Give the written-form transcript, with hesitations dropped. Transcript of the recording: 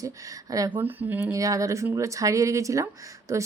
আর এখন আদা রসুনগুলো ছাড়িয়ে রেখেছিলাম, তো।